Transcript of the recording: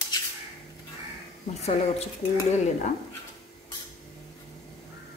മസാല കുറച്ച് കൂടുതലിടാം.